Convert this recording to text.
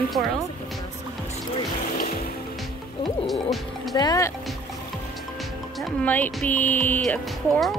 Coral. Ooh, that might be a coral.